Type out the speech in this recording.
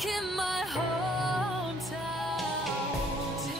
In my hometown.